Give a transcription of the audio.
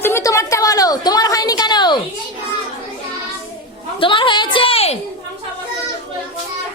তুমি তোমারটা বলো, তোমার হয়নি কেন? তোমার হয়েছে?